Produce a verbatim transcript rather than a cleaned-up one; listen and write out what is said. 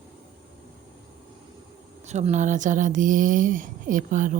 সব নাড়াচাড়া দিয়ে এপার।